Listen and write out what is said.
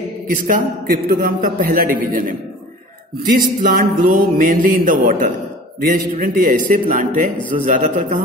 किसका? क्रिप्टोग्राम का पहला डिवीजन है। This plant grow mainly in the water. Dear student, ये ऐसे प्लांट है जो ज्यादातर कहाँ